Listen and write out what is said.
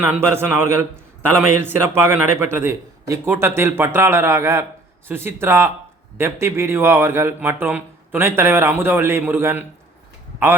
அன்பரசன் அவர்கள் தலைமையில் சிறப்பாக நடைபெற்றது. இக்கூட்டத்தில் பற்றாளராக சுசித்ரா டெப்டி பிடிஓ அவர்கள் மற்றும் துணைத் தலைவர் அமுதவல்லி முருகன்.